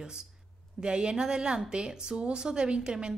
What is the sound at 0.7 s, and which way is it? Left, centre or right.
A woman's voice, right.